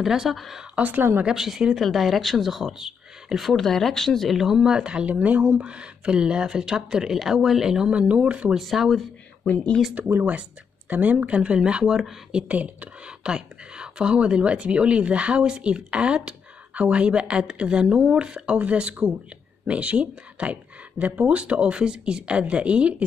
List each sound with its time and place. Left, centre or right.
0.0 s speech: centre
0.7 s a woman's voice: right
1.2 s speech: centre
4.4 s speech: centre
7.9 s speech: right
8.5 s speech: centre
10.0 s a woman's voice: right
11.8 s speech: centre
12.4 s a woman's voice: right
13.2 s a woman's voice: centre